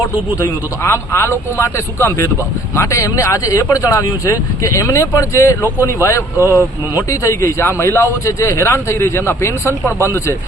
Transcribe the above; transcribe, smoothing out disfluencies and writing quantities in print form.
ઊભું થયું હતું. તો આમ આ લોકો માટે શું કામ ભેદભાવ? માટે એમને આજે એ પણ જણાવ્યું છે કે એમને પણ જે લોકોની વય મોટી થઈ ગઈ છે, આ મહિલાઓ છે જે હેરાન થઈ રહી છે, એમના પેન્શન પણ બંધ છે.